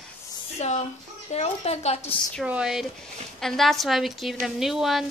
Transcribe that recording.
So their old bed got destroyed, and that's why we gave them new ones.